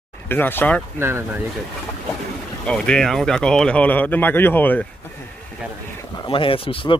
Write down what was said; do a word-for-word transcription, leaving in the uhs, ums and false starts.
It's not sharp? No, no, no, you're good. Oh, damn, I don't think I can hold it, hold it, hold it. Michael, you hold it. Okay, I got it. My hand's too slippery.